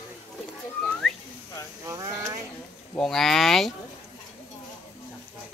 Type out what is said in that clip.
បងហើយ។